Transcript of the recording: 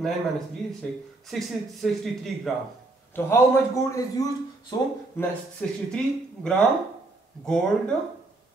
9 minus 3 6, 63 gram. So how much gold is used? So 63 gram gold.